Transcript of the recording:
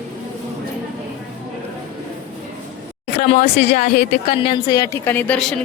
क्रमावासी जे आहे ते कन्यांचं या ठिकाणी दर्शन.